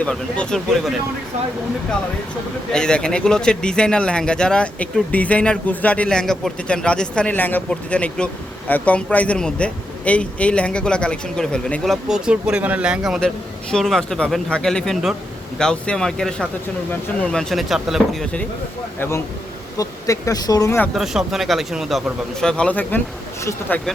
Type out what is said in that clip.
পারবেন প্রচুর পরিমাণে। এই যে দেখেন, এগুলো হচ্ছে ডিজাইনার লেহেঙ্গা। যারা একটু ডিজাইনার গুজরাটি লেহেঙ্গা পরতে চান, রাজস্থানি লেহেঙ্গা পরতে চান একটু কম প্রাইসের মধ্যে, এই এই লেহেঙ্গাগুলো কালেকশন করে ফেলবেন। এগুলো প্রচুর পরিমাণে লেহেঙ্গা আমাদের শোরুমে আসতে পারবেন। ঢাকা এলিফেন্ট রোড, গাউসিয়া মার্কেটের সাথে হচ্ছে নূর ম্যানশন, নূর ম্যানশনের চারতলা পরিবেশেরই। এবং প্রত্যেকটা শোরুমে আপনারা সব ধরনের কালেকশনের মধ্যে অফার পাবেন। সবাই ভালো থাকবেন, সুস্থ থাকবেন।